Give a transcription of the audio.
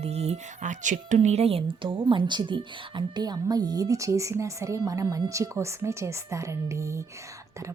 ఆ చెట్టు నీడ ఎంతో మంచిది. అంటే అమ్మ ఏది చేసినా సరే మన మంచి కోసమే చేస్తారండి.